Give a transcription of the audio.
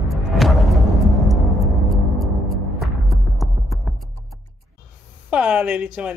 Fala, Elite.